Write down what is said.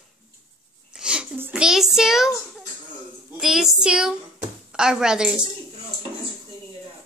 These two are brothers.